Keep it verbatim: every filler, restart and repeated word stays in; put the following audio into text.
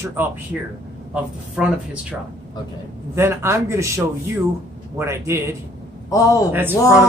Up here of the front of his truck. Okay. Then I'm gonna show you what I did. That's Oh, whoa. Front.